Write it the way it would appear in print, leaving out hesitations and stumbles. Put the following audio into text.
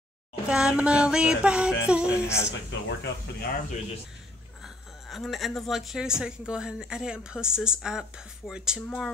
Family breakfast. And it has like the workout for the arms, or just. I'm gonna end the vlog here so I can go ahead and edit and post this up for tomorrow.